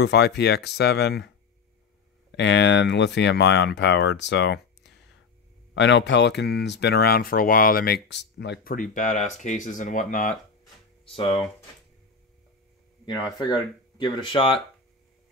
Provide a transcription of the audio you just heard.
IPX7 and lithium ion powered. So I know Pelican's been around for a while. They make like pretty badass cases and whatnot. So, you know, I figured I'd give it a shot.